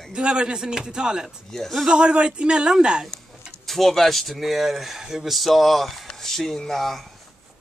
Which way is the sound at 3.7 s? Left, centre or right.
Centre.